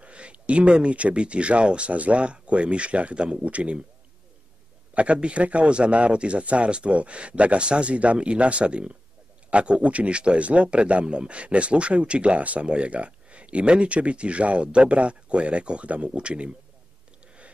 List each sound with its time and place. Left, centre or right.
0.0 s speech: right
4.9 s speech: right